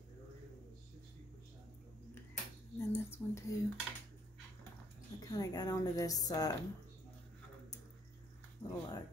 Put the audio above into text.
And then this one too. I kind of got onto this little